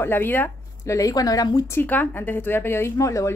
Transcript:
La vida. Lo leí cuando era muy chica, antes de estudiar periodismo, lo volví